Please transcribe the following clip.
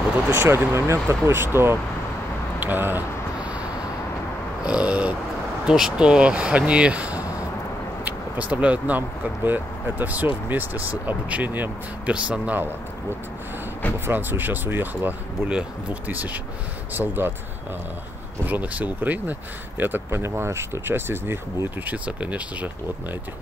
Вот тут еще один момент такой, что то, что они поставляют нам, как бы это все вместе с обучением персонала. Так вот, во Францию сейчас уехало более 2000 солдат вооруженных сил Украины. Я так понимаю, что часть из них будет учиться, конечно же, вот на этих.